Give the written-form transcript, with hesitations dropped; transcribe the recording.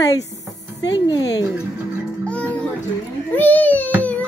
Singing.